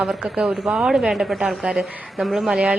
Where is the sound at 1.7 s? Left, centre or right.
Centre.